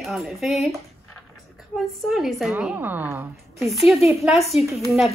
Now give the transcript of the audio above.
Enlever. Comme ça, les amis. Ah. Puis s'il y a des places que vous n'avez